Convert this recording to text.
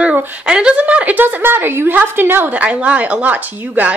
And it doesn't matter. It doesn't matter. You have to know that I lie a lot to you guys.